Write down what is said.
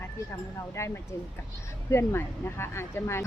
ที่ทำให้เราได้มาเจอกับเพื่อนใหม่นะคะ อาจจะมา